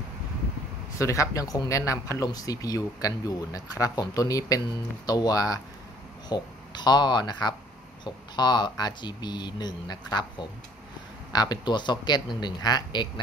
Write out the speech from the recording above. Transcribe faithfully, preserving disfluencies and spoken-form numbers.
สวัสดีครับ ยังคงแนะนำพัดลม CPU กันอยู่นะครับผมตัวนี้เป็นตัว หก ท่อนะครับ หก ท่อ อาร์ จี บี หนึ่ง นะครับผม อ่าเป็นตัว Socket หนึ่งหนึ่งห้า เอ็กซ์